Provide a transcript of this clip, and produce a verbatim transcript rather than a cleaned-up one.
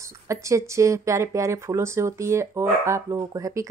अच्छे अच्छे प्यारे प्यारे फूलों से होती है और आप लोगों को हैप्पी।